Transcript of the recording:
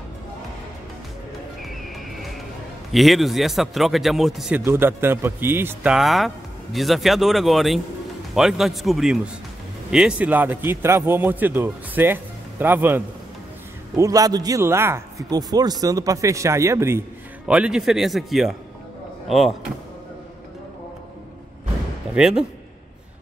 Guerreiros, e essa troca de amortecedor da tampa aqui está desafiadora agora, hein? Olha o que nós descobrimos. Esse lado aqui travou o amortecedor, certo? Travando. O lado de lá ficou forçando para fechar e abrir. Olha a diferença aqui, ó. Ó. Tá vendo?